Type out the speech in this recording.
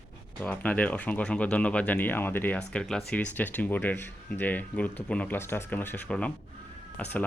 তো আপনাদের অসংখ্য অসংখ্য ধন্যবাদ জানিয়ে আমাদের এই আজকের class series testing বোর্ডের যে গুরুত্বপূর্ণ ক্লাসটা আজকে আমরা শেষ করলাম। আসসালাম।